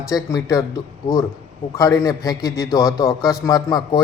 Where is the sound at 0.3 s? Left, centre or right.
Centre.